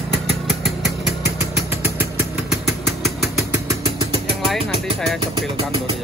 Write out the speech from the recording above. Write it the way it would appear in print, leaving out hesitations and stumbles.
Yang lain nanti saya sepilkan lur.